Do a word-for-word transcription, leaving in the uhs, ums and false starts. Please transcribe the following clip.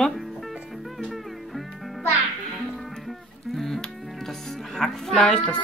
Das Hackfleisch, das